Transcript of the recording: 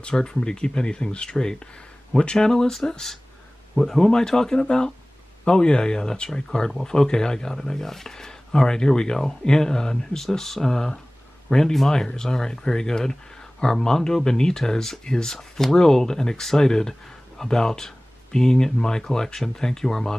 It's hard for me to keep anything straight. What channel is this? Who am I talking about? Oh, yeah, that's right. Card Wolf. Okay, I got it. All right, here we go. And who's this? Randy Myers. All right, very good. Armando Benitez is thrilled and excited about being in my collection. Thank you, Armando.